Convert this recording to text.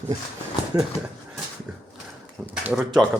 Ротяка.